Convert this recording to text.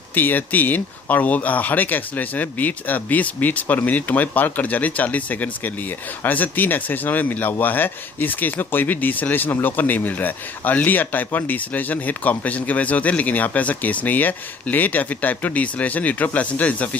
3 और वो हर एक एक्सेलरेशन में 20 बीट्स पर मिनट तुम्हारी पार कर जा रही है 40 सेकंड्स के लिए। और ऐसे 3 एक्सेलरेशन हमें मिला हुआ है। इस केस में कोई भी डिसेलरेशन हम लोग को नहीं मिल रहा है। अर्ली या type 1 deceleration head compression की वजह से होते हैं, लेकिन यहाँ पे ऐसा केस नहीं है। लेट या फिर टाइप 2 डिसेलरेशन यूट्रोप्लेसेंटल।